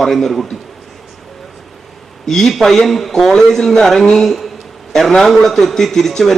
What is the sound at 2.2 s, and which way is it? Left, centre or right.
A man's voice, centre.